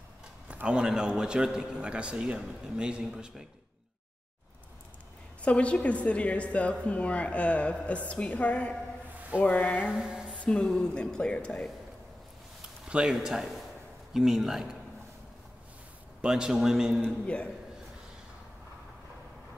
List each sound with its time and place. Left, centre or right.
0.5 s a man's voice: centre
5.4 s a woman's voice: centre
9.8 s mantra: centre
10.3 s a woman's voice: centre
12.8 s a man's voice: centre
16.2 s a man's voice: centre
17.0 s a woman's voice: centre